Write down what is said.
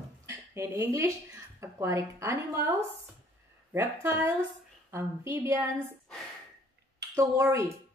In English, aquatic animals, reptiles, amphibians. Don't worry.